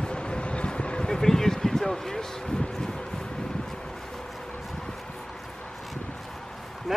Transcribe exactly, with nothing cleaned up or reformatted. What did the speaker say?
Infinite use, detailed use.